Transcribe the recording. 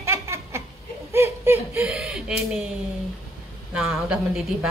Ini. Nah, udah mendidih.